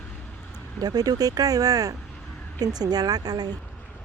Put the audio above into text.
เดี๋ยวไปดูใกล้ๆว่า เป็นสัญลักษณ์อะไร